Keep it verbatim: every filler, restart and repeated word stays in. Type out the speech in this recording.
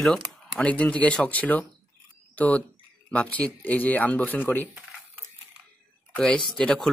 অনেক দিন থেকে শখ ছিল, তো ভাবছি এই যে আনবক্সিং করি। তো গাইস, যেটা খুল।